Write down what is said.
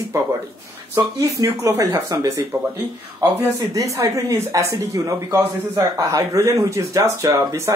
Property. So if nucleophile have some basic property, obviously this hydrogen is acidic, you know, because this is a hydrogen which is just